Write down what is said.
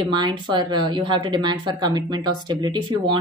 You have to demand for commitment or stability. If you want.